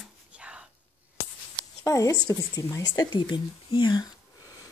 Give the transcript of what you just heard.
Ja. Ich weiß, du bist die Meisterdiebin. Ja.